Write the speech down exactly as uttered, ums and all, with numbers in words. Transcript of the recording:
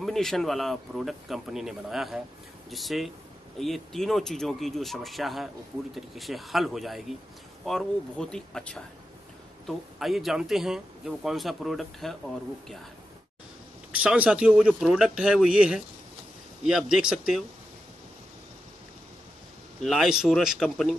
Combination वाला product company ने बनाया है, जिससे ये तीनों चीज़ों की जो समस्या है वो पूरी तरीके से हल हो जाएगी और वो बहुत ही अच्छा है। तो आइए जानते हैं कि वो कौन सा प्रोडक्ट है और वो क्या है। किसान साथियों, वो जो प्रोडक्ट है वो ये है, ये आप देख सकते हो, लाइसोरस कंपनी।